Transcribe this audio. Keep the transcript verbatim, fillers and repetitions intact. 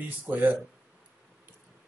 B square.